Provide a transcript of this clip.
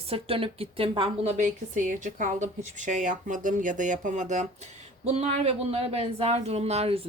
Sırt dönüp gittim. Ben buna belki seyirci kaldım. Hiçbir şey yapmadım ya da yapamadım. Bunlar ve bunlara benzer durumlar yüzünden.